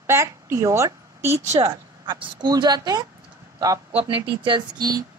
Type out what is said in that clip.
Respect your teacher. आप school जाते हैं तो आपको अपने टीचर्स की